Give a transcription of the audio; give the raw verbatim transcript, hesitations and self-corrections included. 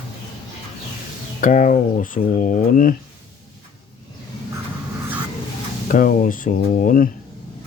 เก้าศูนย์ เก้าศูนย์